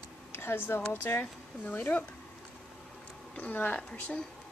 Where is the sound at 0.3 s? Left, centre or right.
Left.